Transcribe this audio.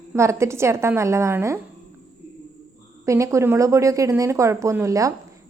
വറുത്തിട്ട് ചേർത്താൽ നല്ലതാണ്. പിന്നെ കുരുമുളക് പൊടിയൊക്കെ ഇടുന്നതിന് കുഴപ്പമൊന്നുമില്ല.